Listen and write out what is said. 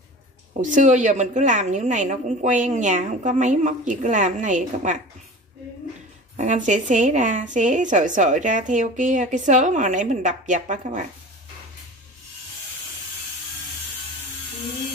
Hồi xưa giờ mình cứ làm như thế này nó cũng quen nhà, không có máy móc gì, cứ làm cái này các bạn. Anh sẽ xé ra, xé sợi sợi ra theo cái sớ mà hồi nãy mình đập dập á các bạn.